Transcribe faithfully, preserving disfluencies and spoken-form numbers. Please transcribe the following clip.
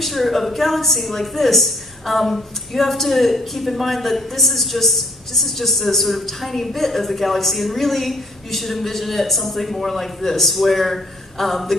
Picture of a galaxy like this, um, you have to keep in mind that this is just this is just a sort of tiny bit of the galaxy, and really you should envision it something more like this, where um, the